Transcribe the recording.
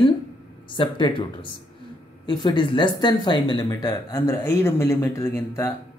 In septate uterus. If it is less than 5 millimeter, ಅಂದರೆ 5 ಮಿಲಿಮೀಟರ್ಗಿಂತ.